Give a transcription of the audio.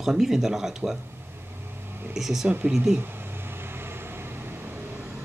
Promis 20 $ à toi. Et c'est ça un peu l'idée.